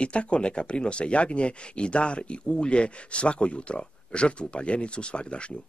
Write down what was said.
I tako neka prinose jagnje i dar i ulje svako jutro, žrtvu paljenicu svagdašnju.